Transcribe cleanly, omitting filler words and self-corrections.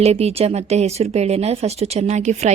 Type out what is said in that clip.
ಬೀಜ ಮತ್ತು ಹೆಸರು ಬೇಳೆನ ಫಸ್ಟು ಚೆನ್ನಾಗಿ ಫ್ರೈ.